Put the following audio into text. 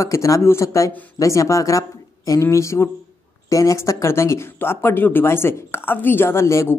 कितना भी हो सकता है। गाइस यहाँ पर अगर आप एनिमेशन को 10x तक कर देंगे तो आपका जो डिवाइस है काफ़ी ज़्यादा लैग होगा।